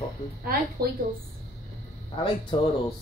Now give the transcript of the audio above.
I like turtles. I like turtles.